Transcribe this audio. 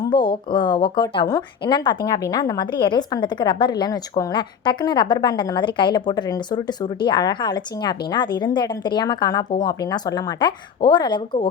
ரொம்ப work out ஆகும். என்னென்னு பார்த்தீங்க அப்படின்னா, அந்த மாதிரி எரேஸ் பண்ணுறதுக்கு ரப்பர் இல்லைன்னு வச்சுக்கோங்களேன், டக்குன்னு ரப்பர் பேண்ட் அந்த மாதிரி கையில் போட்டு ரெண்டு சுருட்டு சுருட்டி அழகாக அழைச்சிங்க அப்படின்னா அது இருந்த இடம் தெரியாமல் காணா போகும் அப்படின்னா சொல்ல மாட்டேன். ஓரளவுக்கு.